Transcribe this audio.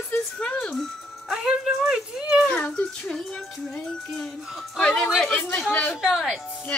What's this from? I have no idea. How to Train Your Dragon. Oh, they were in the Tuffnuts. Yeah,